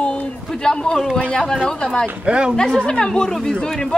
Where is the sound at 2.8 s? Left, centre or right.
Centre.